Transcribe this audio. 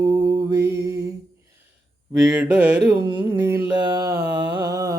വിടരും നിലാ.